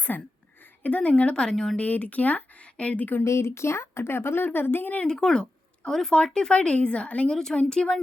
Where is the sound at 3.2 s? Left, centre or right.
Left.